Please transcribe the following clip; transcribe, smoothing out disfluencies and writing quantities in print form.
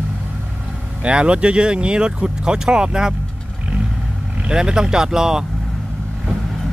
รถเยอะๆอย่างนี้รถขุดเขาชอบนะครับ จะได้ไม่ต้องจอดรอ